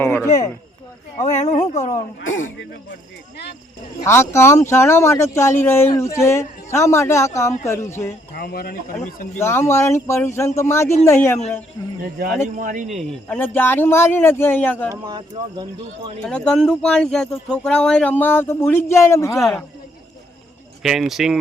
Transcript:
છે. હવે એનું શું કરવાનું? આ કામ શાના માટે ચાલી રહેલું છે? શા માટે આ કામ કર્યું છે? ગામવાળાની પરમિશન તો માગી જ નહીં એમને. અને જારી મારી નથી અહીંયા આગળ. અને ગંદુ પાણી છે તો છોકરાઓ અહીં રમવા આવે તો બુડી જ જાય ને બિચારા. ફેન્સિંગ.